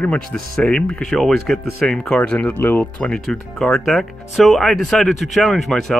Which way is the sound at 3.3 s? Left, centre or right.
Centre.